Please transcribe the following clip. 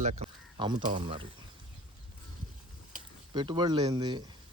లెక్క అమ్ముతూ ఉన్నారు. పెట్టుబడులు ఏంది?